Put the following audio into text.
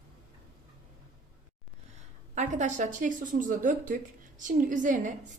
Arkadaşlar, çilek sosumuzu da döktük. Şimdi üzerine